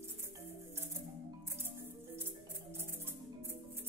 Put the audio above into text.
(no speech)